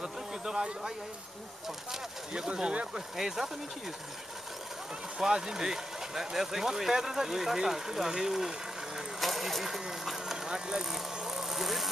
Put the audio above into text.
Tranquilo, ai, ai, ufa. Muito bom. É exatamente isso, bicho. Quase, hein, bicho? Nessa Tem umas pedras ali, tá, cara? Cuidado. Eu errei o toque de vista no Águila ali.